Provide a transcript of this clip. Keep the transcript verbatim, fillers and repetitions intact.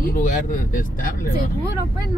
Un lugar estable, ¿no? Seguro, pues.